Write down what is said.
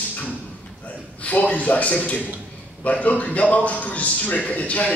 2. 4 is acceptable. But talking about 2 is still a challenge.